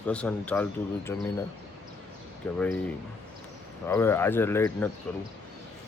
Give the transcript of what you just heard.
Discussion ચાલતું હતું જમીને કે ભાઈ, હવે આજે લેટ નથી કરવું.